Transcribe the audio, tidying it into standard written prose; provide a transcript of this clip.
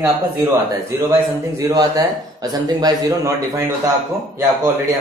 आपका जीरो आता है, 0 by something 0 आता है और something by 0 not defined होता है आपको, ये आपको ऑलरेडी।